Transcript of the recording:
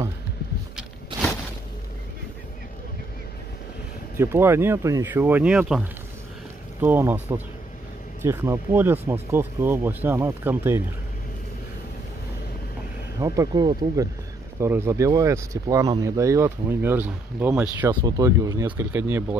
Тепла нету, ничего нету. Что у нас тут? Технополис, Московская область. А, ну это контейнер. Вот такой вот уголь, который забивается, тепла нам не дает, мы мерзнем. Дома сейчас в итоге уже несколько дней было.